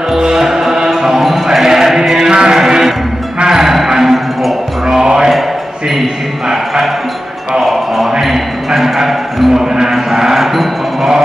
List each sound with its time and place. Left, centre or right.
0.2 s music: centre
1.3 s chant: centre
3.4 s a sound: centre
4.8 s music: right
6.5 s music: centre
7.6 s a sound: centre
10.4 s chime: centre